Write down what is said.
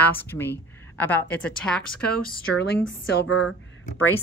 Asked me about, it's a Taxco sterling silver bracelet.